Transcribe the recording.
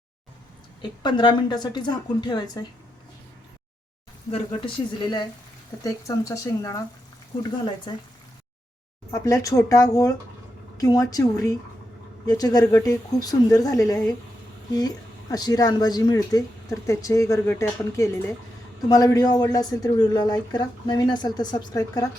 एक 15 मिनिटासाठी झाकून ठेवायचं आहे. गरगट शिजलेलं आहे, तर ते एक चमचा शेंगदाणा कूट घालायचा आहे. आपल्या छोटा घोळ किंवा चिवरी याचे गरगटे खूप सुंदर झालेले आहे. ही अशी रानभाजी मिळते, तर त्याचे गरगटे आपण केलेले आहे. तुम्हाला व्हिडिओ आवडला असेल तर व्हिडिओला लाईक करा, नवीन असेल तर सबस्क्राईब करा.